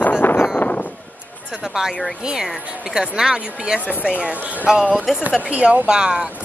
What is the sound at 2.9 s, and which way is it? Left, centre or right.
Speech, centre.